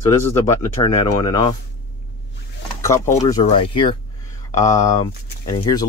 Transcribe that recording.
So this is the button to turn that on and off. Cup holders are right here. And here's a